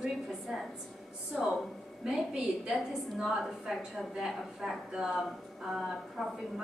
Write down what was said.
3%. So maybe that is not the factor that affect the profit.